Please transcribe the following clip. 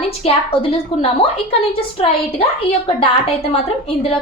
Inch gap వదులుకున్నాము. ఇక్కడ నుంచి straight గా ఈ యొక్క డాట్ అయితే మాత్రం ఇందులో.